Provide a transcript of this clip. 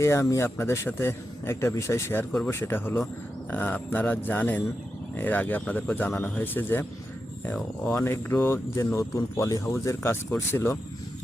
আমি আপনাদের সাথে একটা বিষয় শেয়ার করব, সেটা হলো আপনারা জানেন, এর আগে আপনাদেরকে জানানো হয়েছে যে অনেগ্রো যে নতুন পলি হাউসের কাজ করছিল,